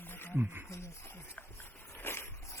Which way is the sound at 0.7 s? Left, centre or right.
Left.